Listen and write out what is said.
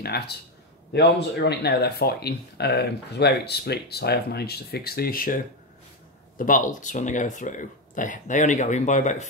At the arms that are on it now, they're fine, because where it splits, I have managed to fix the issue. The bolts, when they go through, they only go in by about